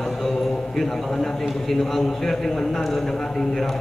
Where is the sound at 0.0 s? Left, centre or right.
Centre.